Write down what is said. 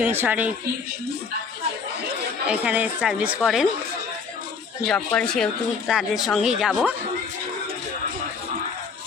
Sorry, এখানে service করেন, job করে, সেহেতু তাদের সঙ্গেই যাব।